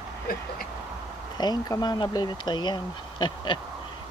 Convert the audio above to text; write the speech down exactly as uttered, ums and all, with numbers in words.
Tänk om han har blivit ren.